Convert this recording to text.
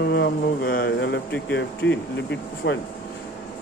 हम लोग LFT, KFT, lipid profile.